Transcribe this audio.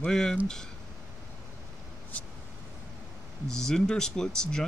Land. Zndrsplt's